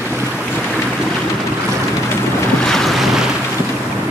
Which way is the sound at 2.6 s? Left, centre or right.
Centre.